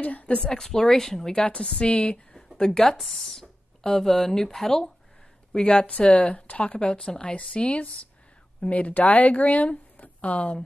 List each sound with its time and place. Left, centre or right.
0.0 s a woman's voice: left
0.4 s speech: centre
1.4 s speech: left
2.3 s a sound: centre
3.0 s speech: centre
5.5 s speech: left